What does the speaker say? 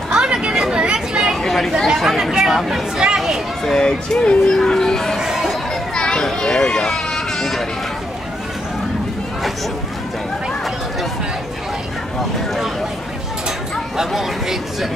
I want to get in the next ride Hey, buddy. because I want to get on the dragon. Say cheese. There we go. Thank you, buddy. Dang. Oh, there we go. I won't hate.